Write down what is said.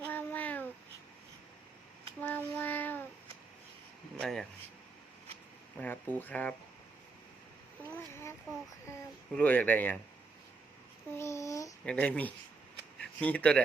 ว้าวว้าวว้าวว้าว มาหยัง มาหาปู่ครับ มาหาปู่ครับ ยูโรอยากได้หยัง หมี อยากได้หมี หมีตัวใด